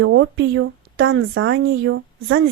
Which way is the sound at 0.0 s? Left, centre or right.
Right.